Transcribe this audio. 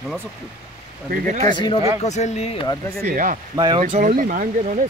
Non lo so più. Guarda che casino, che cos'è lì, guarda che lì. Sì, Ma non solo lì, ma anche non è